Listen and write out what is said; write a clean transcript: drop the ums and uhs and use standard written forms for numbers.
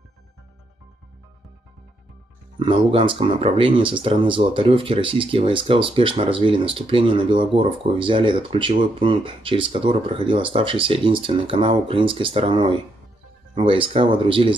На Луганском направлении со стороны Золотаревки российские войска успешно развили наступление на Белогоровку и взяли этот ключевой пункт, через который проходил оставшийся единственный канал украинской стороной. Войска водрузили